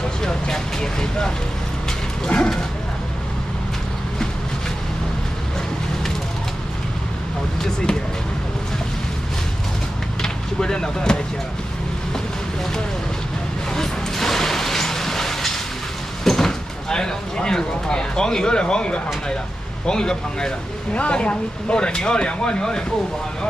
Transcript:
我是有食皮的，哦，这细条的，这尾咱留转来食啦。来啦，黄鱼好啦，黄鱼个芳来啦，黄鱼个芳来啦。牛二两，好啦，牛二两，我牛二两够无？牛。